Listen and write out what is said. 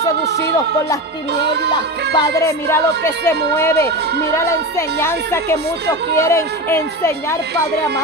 Seducidos por las tinieblas. Padre, mira lo que se mueve, mira la enseñanza que muchos quieren enseñar, Padre amado.